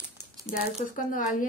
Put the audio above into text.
Ya después cuando alguien